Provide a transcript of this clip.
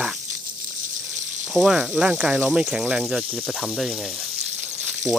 าก เพราะว่าร่างกายเราไม่แข็งแรงจะไปทำได้ยังไง ปวด